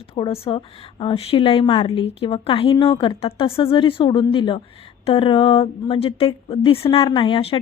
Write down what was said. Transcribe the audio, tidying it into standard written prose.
थोडंसं शिलाई मारली किंवा काही न करता तसं जरी सोडून दिलं तर म्हणजे ते दिसणार नाही अशा.